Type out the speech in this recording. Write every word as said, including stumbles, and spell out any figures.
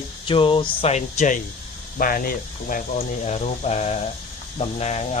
ជោសែនជ័យ។ បាទ នេះពុកម៉ែបងប្អូន នេះរូបតំណាង។